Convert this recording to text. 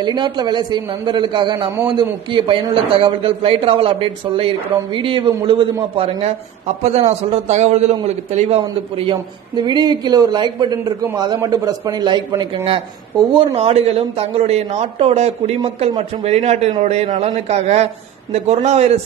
வெளிநாட்டில் வேலை செய்யும் நண்பர்களுக்காக நம்ம வந்து முக்கிய பயனுள்ள தகவல்கள், flight travel update சொல்ல இருக்கிறோம். வீடியோவை முழுவதுமாக பாருங்க. அப்பதான் நான் சொல்ற தகவல்கள் உங்களுக்கு தெளிவாக வந்து புரியும். இந்த வீடியோ கீழே ஒரு லைக் பட்டன் இருக்கும், அதை மட்டும் ப்ரெஸ் பண்ணி லைக் பண்ணிக்கோங்க. ஒவ்வொரு நாடுகளும் தங்களுடைய நாட்டோட குடிமக்கள் மற்றும் வெளிநாட்டினருடைய நலனுக்காக இந்த கொரோனா வைரஸ்